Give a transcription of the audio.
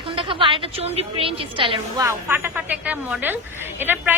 এখন দেখাবো আরেকটা চন্ডি প্রিন্ট স্টাইলের, ওয়াও, ফাটাফাটি একটা মডেল। এটার প্রাইস।